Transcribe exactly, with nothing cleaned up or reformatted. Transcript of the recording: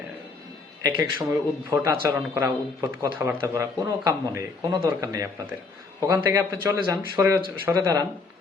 এক এক সময় উদ্ভট আচরণ করা, উদ্ভট কথাবার্তা বলা, কোনো কাম্য নেই, কোনো দরকার নেই আপনাদের। ওখান থেকে আপনি চলে যান, সরে সরে দাঁড়ান।